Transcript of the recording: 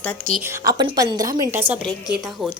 की आपण 15 मिनटाचा ब्रेक घेत आहोत.